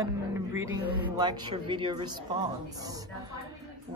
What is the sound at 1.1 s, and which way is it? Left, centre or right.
Speech, centre.